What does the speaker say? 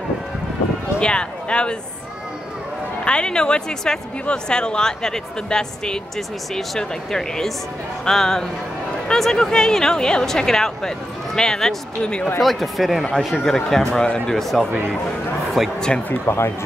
Yeah, that was, I didn't know what to expect. People have said a lot that it's the best Disney stage show there is. I was like, okay, yeah, we'll check it out. But man, that just blew me away. I feel like to fit in, I should get a camera and do a selfie like 10 feet behind you.